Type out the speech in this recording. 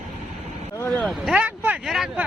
જરાક પર, જરાક પર.